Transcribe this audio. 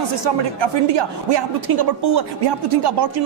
System of India. We have to think about poor. We have to think about.